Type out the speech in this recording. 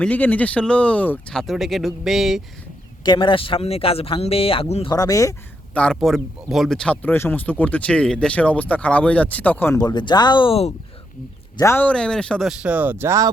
লীগের নিজস্ব লোক ছাত্র ডেকে ঢুকবে, ক্যামেরার সামনে কাজ ভাঙবে, আগুন ধরাবে, তারপর বলবে ছাত্র এই সমস্ত করতেছে, দেশের অবস্থা খারাপ হয়ে যাচ্ছে। তখন বলবে যাও যাও র্যাবের সদস্য যাও।